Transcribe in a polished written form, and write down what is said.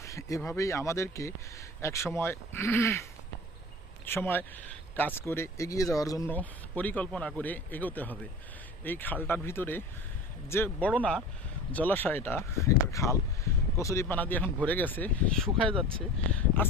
এভাবেই আমাদেরকে এক সময় সময় কাজ করে এগিয়ে যাওয়ার জন্য পরিকল্পনা করে এগোতে হবে। এই খালটার ভিতরে যে বড় না জলাশয়টা, একটা খাল কচুরিপানা দিয়ে এখন ভরে গেছে, শুকায় যাচ্ছে।